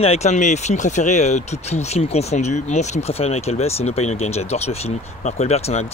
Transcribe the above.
Avec l'un de mes films préférés, tout film confondu, mon film préféré de Michael Bay, c'est No Pain No Gain. J'adore ce film. Mark Wahlberg, c'est un